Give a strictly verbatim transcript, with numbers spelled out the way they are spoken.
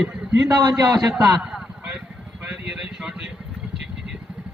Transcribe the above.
तीन धावांची आवश्यकता. अंपायर, ये रन शॉर्ट है, चेक कीजिए.